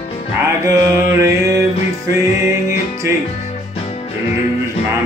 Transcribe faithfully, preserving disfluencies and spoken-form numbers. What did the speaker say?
I got everything it takes to lose my